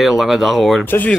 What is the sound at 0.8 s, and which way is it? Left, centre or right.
Speech, left.